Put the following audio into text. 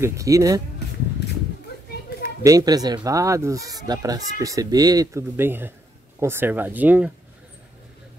Aqui, né? Bem preservados, dá para se perceber, tudo bem conservadinho.